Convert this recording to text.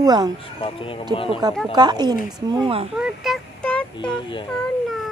Sepatunya kemana? Dibuka-bukain semua. Iya.